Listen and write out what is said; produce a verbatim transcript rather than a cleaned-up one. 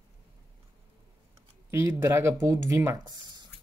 И Dragapult V MAX.